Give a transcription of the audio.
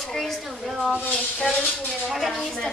Screws don't go all the way through. We're going to use the